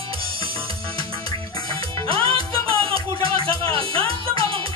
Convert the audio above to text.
Nansi ngoma kudla abasakazi, nansi ngoma.